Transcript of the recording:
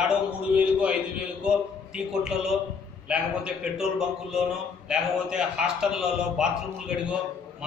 3,000కో 5,000కో tea కొట్లలో, లేకపోతే petrol బంకుల్లోనో, లేకపోతే హాస్టళ్లలో బాత్రూములు కడిగో.